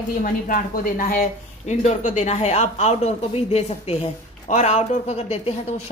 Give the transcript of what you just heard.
कि ये money plant को देना है, इंडोर को देना है, आप आउटडोर को भी दे सकते हैं। और आउटडोर को अगर देते हैं तो वो।